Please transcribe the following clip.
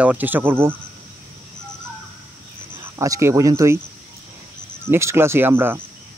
দেওয়ার চেষ্টা করব। আজকে এ পর্যন্তই। নেক্সট ক্লাসে আমরা।